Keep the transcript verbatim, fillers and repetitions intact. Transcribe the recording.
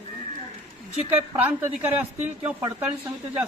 जे काही प्रांत अधिकारी असतील किंवा पडताळणी समिती जे.